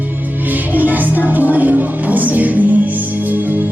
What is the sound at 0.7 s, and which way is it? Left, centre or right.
Music, right.